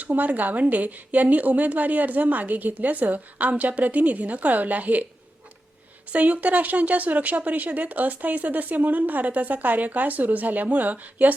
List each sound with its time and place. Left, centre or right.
0.0 s speech: right
6.1 s speech: right